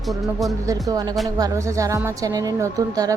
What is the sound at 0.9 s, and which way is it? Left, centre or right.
Speech, centre.